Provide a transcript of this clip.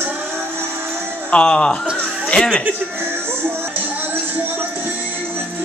Ah, damn it.